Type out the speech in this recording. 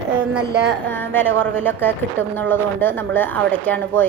നല്ല വില കുറവിലൊക്കെ കിട്ടും എന്നുള്ളത് കൊണ്ട് നമ്മൾ അവിടേക്കാണ് പോയത്.